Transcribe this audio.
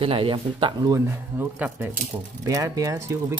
Cái này thì em cũng tặng luôn, nốt cặp này cũng của bé bé xíu của Big.